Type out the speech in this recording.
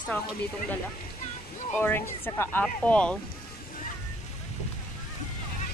Ako ditong dala. Orange at saka apple.